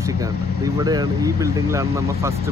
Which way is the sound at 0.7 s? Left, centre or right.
Centre.